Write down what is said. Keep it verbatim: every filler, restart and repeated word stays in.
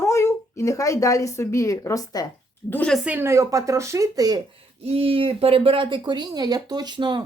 І нехай далі собі росте. Дуже сильно його потрошити і перебирати коріння я точно.